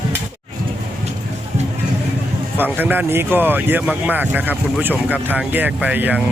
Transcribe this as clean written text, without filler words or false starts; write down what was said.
ฝั่งทางด้านนี้ก็เยอะมากๆนะครับ คุณผู้ชมครับทางแยกไปยัง